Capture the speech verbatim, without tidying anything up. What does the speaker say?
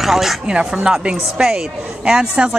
Probably, you know, from not being spayed. And it sounds like